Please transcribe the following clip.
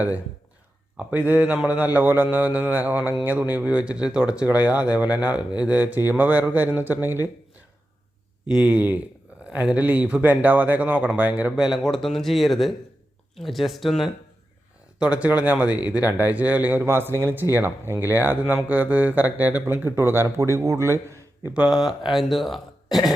അത്. അപ്പോൾ ഇത് നമ്മൾ നല്ലപോലെ ഒന്ന് ഉണങ്ങിയ തുണി ഉപയോഗിച്ചിട്ട് തുടച്ച് കളയുക. അതേപോലെ തന്നെ ഇത് ചെയ്യുമ്പോൾ വേറൊരു കാര്യം എന്ന് വെച്ചിട്ടുണ്ടെങ്കിൽ ഈ അതിന്റെ ലീഫ് ബെൻഡാവാതെയൊക്കെ നോക്കണം. ഭയങ്കര ബലം കൊടുത്തൊന്നും ചെയ്യരുത്, ജസ്റ്റ് ഒന്ന് തുടച്ച് കളഞ്ഞാൽ മതി. ഇത് രണ്ടാഴ്ച അല്ലെങ്കിൽ ഒരു മാസത്തിലെങ്കിലും ചെയ്യണം, എങ്കിലേ അത് നമുക്കത് കറക്റ്റായിട്ട് എപ്പോഴും കിട്ടുള്ളൂ. കാരണം പൊടി കൂടുതൽ ഇപ്പോൾ എന്ത്.